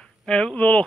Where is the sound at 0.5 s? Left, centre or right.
Left.